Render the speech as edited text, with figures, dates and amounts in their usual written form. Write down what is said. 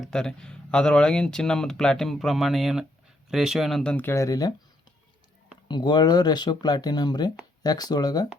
ಹಾಕ್ತಾರೆ. ಅದರೊಳಗಿನ ಚಿನ್ನ ಮತ್ತು ಪ್ಲಾಟಿನಮ್ ಪ್ರಮಾಣ ಏನು, ರೇಷಿಯೋ ಏನಂತಂದು ಕೇಳ್ಯಾರ ಇಲ್ಲಿ. Gold ratio platinum ರೀ ಎಕ್ಸ್ ಒಳಗೆ.